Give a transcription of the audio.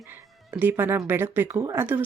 ದೀಪನ ಬೆಳಗಬೇಕು. ಅದು.